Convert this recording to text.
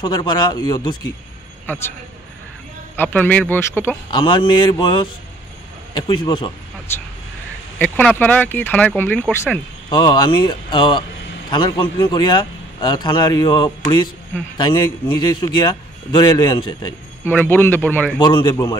সদরপাড়া দুস্কি। আচ্ছা, আপনার মেয়ের বয়স কত? আমার মেয়ের বয়স 21 বছর। আচ্ছা, এখন আপনারা কি থানায় কমপ্লেন করছেন? ও, আমি থানার কমপ্লেন করিয়া থানার পুলিশ তাই নিজে সুগিয়া ধরে লই আনছে তাই। মানে বরুণ দেব বর্মারে? বরুণ দেব বর্মা।